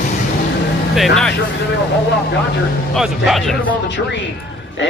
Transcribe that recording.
They're nice. Sure if he's gonna be able to hold off Gotcher. Oh, it's a Cutlass. On the tree.